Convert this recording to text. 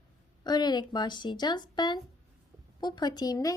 örerek başlayacağız. Ben bu patiğimde